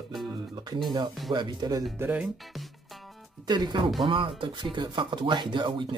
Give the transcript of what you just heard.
القنينة تباع ب3 دراهم، بالتالي ربما تكفيك فقط واحدة أو.